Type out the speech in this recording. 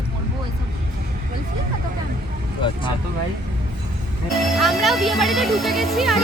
করবো এসব বলছিলাম না তোকে আমি। আচ্ছা। আমরাও বিয়ে বাড়িতে ঢুকে গেছি আর।